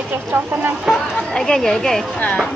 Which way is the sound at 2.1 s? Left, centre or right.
Left.